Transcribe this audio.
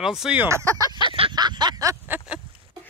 Don't see them.